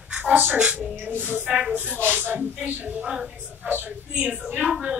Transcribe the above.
Frustrates me, I mean, so it's fabulous to have all this documentation, but one of the things that frustrates me is that we don't really